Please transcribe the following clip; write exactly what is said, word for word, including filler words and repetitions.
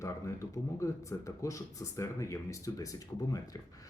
Допомоги, це також цистерна ємністю десять кубометрів.